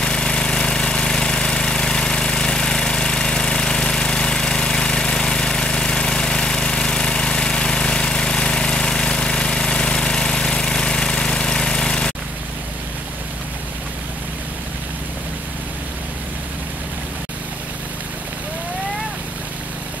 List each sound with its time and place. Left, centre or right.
0.0 s vehicle: centre